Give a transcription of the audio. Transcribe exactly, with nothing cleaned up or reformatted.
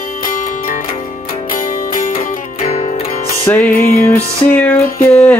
Say you see her again.